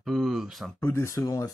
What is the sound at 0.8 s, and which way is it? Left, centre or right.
Speech, left.